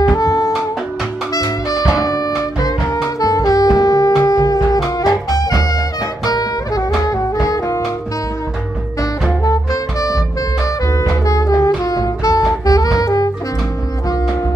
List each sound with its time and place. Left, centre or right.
0.1 s music: left
3.2 s saxophone: left
4.2 s music: left
7.4 s saxophone: left
9.4 s music: left